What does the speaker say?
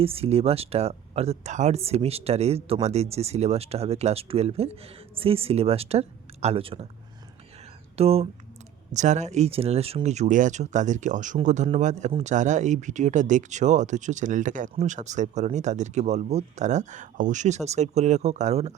সিলেবাসটা, অর্থাৎ থার্ড সেমিস্টারে তোমাদের যে সিলেবাসটা হবে ক্লাস 12-এর, সেই সিলেবাসটার আলোচনা। তো যারা এই চ্যানেলের সঙ্গে জুড়ে আছো তাদেরকে অসংখ্য ধন্যবাদ, এবং যারা এই ভিডিওটা দেখছো অথচ চ্যানেলটাকে এখনও সাবস্ক্রাইব করোনি তাদেরকে বলবো তারা অবশ্যই সাবস্ক্রাইব করে রাখো, কারণ